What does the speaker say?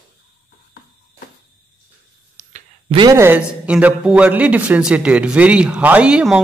Whereas in the poorly differentiated, very high amount